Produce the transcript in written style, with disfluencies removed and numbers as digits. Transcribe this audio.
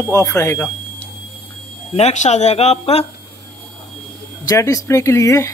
Of रहेगा। Next आ जाएगा आपका जेट स्प्रे के लिए।